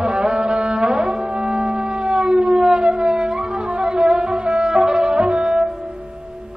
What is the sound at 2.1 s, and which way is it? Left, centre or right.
Siren, centre.